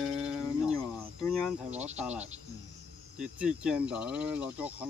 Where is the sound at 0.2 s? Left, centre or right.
Centre.